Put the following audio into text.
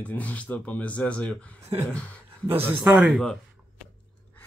Niti ništa, pa me zezaju. Da si stariji. Da.